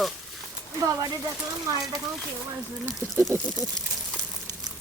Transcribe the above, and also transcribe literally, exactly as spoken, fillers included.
বাবারে দেখালাম, মায়ের দেখালাম, কেউ আসবে না।